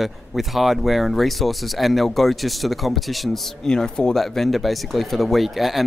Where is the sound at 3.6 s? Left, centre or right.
Centre.